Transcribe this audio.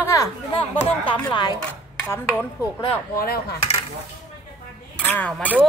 ค่ะพี่น้อง บ่ต้องตำหลาย ตำโดนสุกแล้ว พอแล้วค่ะ อ้าว มาดู